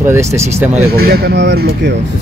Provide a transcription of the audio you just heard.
De este sistema de gobierno. No va a haber bloqueos.